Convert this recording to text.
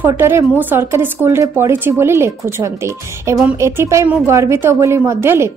ଫଟୋରେ ମୁଁ ସରକାରୀ ସ୍କୁଲରେ ପଢ଼ିଛି ବୋଲି ଲେଖୁଛନ୍ତି ଏବଂ ଏଥିପାଇଁ ମୁଁ ଗର୍ବିତ ବୋଲି ମଧ୍ୟ ଲେଖୁଛନ୍ତି।